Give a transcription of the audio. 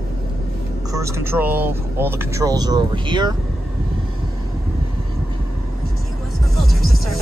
Cruise control, all the controls are over here.